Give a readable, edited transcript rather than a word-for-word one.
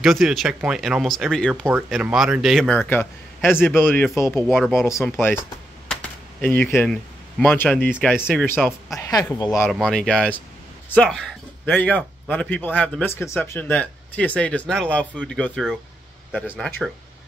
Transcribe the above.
Go through the checkpoint, and almost every airport in a modern day America has the ability to fill up a water bottle someplace, and you can munch on these guys, save yourself a heck of a lot of money, guys. So there you go. A lot of people have the misconception that TSA does not allow food to go through. That is not true.